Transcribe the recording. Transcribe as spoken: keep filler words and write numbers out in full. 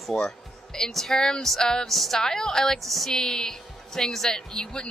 For? In terms of style, I like to see things that you wouldn't.